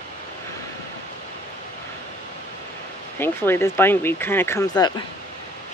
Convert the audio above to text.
Thankfully, this bindweed kind of comes up.